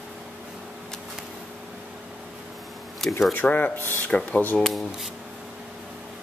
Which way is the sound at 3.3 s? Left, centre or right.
Left.